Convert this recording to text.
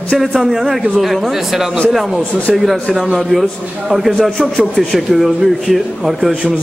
Seni tanıyan herkes o zaman selamlar. Selam olsun. Sevgiler, selamlar diyoruz. Arkadaşlar çok çok teşekkür ediyoruz. Büyük ki arkadaşımız.